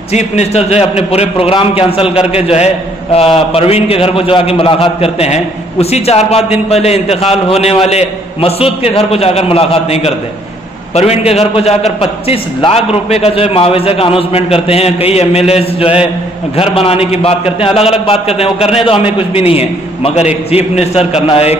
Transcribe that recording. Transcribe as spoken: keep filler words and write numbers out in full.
Chief minister जो है अपने पूरे प्रोग्राम कैंसिल करके जो है परवीन के घर को जो आके मुलाकात करते हैं। उसी चार पाँच दिन पहले इंतकाल होने वाले मसूद के घर को जाकर मुलाकात नहीं करते। परवीन के घर को जाकर पच्चीस लाख रुपए का जो है मुआवजे का अनाउंसमेंट करते हैं। कई M L A जो है घर बनाने की बात करते हैं, अलग अलग बात करते हैं, वो करने तो हमें कुछ भी नहीं है, मगर एक चीफ मिनिस्टर करना है।